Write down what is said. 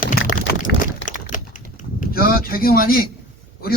저 최경환이 우리